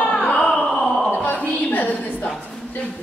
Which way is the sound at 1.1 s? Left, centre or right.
Left.